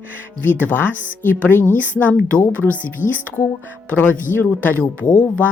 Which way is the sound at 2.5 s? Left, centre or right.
Right.